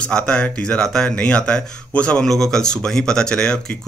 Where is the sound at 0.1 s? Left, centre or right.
Centre.